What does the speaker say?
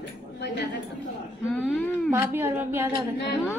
मामी और मम्मी आधा आधा।